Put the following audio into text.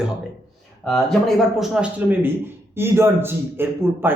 হবে। যেমন এবার প্রশ্ন আসছিল maybe E dot জি এর।